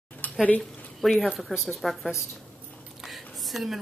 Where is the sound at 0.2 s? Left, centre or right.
Left.